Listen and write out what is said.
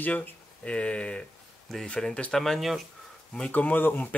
De diferentes tamaños, muy cómodo, un